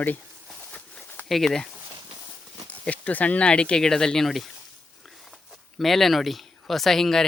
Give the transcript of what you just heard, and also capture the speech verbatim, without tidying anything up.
ನೋಡಿ ಹೇಗಿದೆ, ಎಷ್ಟು ಸಣ್ಣ ಅಡಿಕೆ ಗಿಡದಲ್ಲಿ ನೋಡಿ, ಮೇಲೆ ನೋಡಿ ಹೊಸ ಹಿಂಗಾರು.